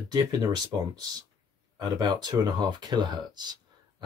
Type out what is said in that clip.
A dip in the response at about 2.5 kilohertz.